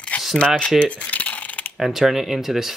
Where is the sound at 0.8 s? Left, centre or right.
Left.